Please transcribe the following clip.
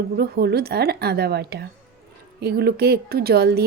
গুঁড়ো, হলুদ আর আদা বাটা। এগুলোকে একটু জল দিয়ে।